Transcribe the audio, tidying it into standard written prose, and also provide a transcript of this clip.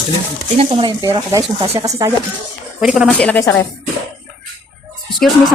Tingnan ko muna yung pera ko, guys, kung kasya kasi sayang. Pwede ko naman siya ilagay sa ref. Excuse me.